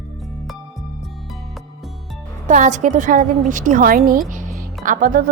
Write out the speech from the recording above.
তো আজকে তো সারাদিন বৃষ্টি হয়নি, আপাতত।